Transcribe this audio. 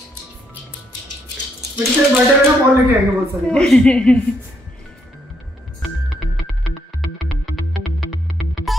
बेटी तेरे बर्थडे में ना बॉल लेके आएंगे बहुत सारे।